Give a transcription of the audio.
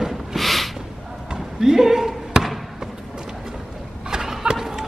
Yeah.